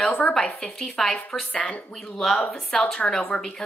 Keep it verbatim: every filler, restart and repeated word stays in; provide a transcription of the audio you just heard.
Over by fifty-five percent. We love cell turnover because